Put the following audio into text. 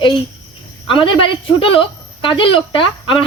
এই আমাদের বাড়ির ছোট লোক, কাজের লোকটা আমার।